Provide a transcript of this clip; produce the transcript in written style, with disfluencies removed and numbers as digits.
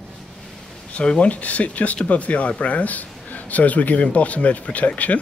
So we want it to sit just above the eyebrows, so as we're giving bottom edge protection.